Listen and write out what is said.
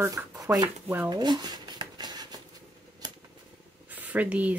Work quite well for these.